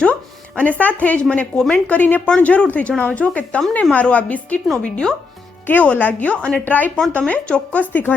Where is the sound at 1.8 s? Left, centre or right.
Left.